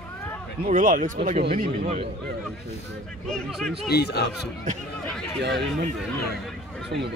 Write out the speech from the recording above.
I'm not gonna lie, it looks a bit like a mini me, mate. Yeah, he's absolutely. Yeah, I remember him, yeah. What's wrong with